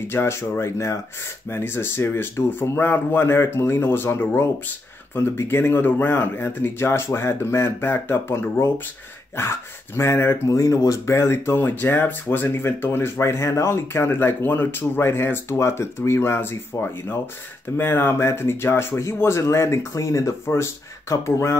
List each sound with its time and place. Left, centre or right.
0.1 s speech: left
10.5 s speech: left
11.1 s speech: left